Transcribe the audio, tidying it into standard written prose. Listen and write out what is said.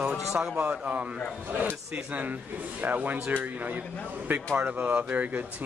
So just talk about this season at Windsor. You know, you're a big part of a very good team.